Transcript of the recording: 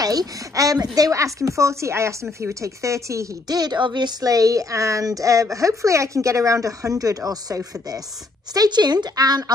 They were asking 40. I asked him if he would take 30. He did, obviously, and hopefully I can get around 100 or so for this. Stay tuned and I'll